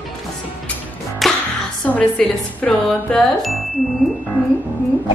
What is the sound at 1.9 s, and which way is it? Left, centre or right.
Speech, centre.